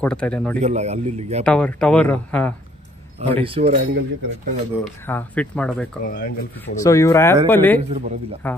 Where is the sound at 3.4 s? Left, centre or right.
Centre.